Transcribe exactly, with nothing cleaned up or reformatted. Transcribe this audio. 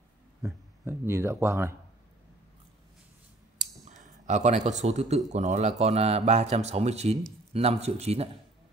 Đấy, nhìn dạ quang này. À, con này con số thứ tự của nó là con ba trăm sáu mươi chín, năm triệu chín ạ.